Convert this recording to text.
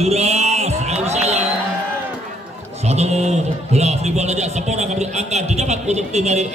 Sayang sayang. Satu bola free ball saja sempurna kembali angka didapat untuk tim dari.